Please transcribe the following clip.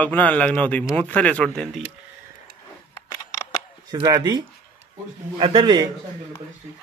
बनान लगना, ओह्दी मूंह थल्ले सुट्ट दिंदी। शहजादी, इद्धर वे।